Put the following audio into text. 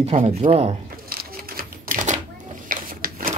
Kind of dry.